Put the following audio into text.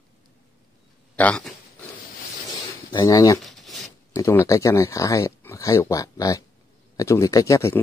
Đó. Đây nha anh em. Nói chung là cách chép này khá hay, khá hiệu quả. Đây. Nói chung thì cách chép thì cũng.